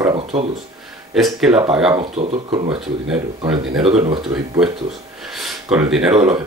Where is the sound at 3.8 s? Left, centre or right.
Right.